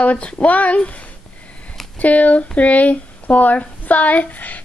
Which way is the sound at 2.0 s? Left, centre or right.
Left.